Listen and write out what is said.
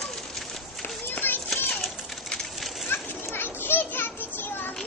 My kids. My kids have to cheer on.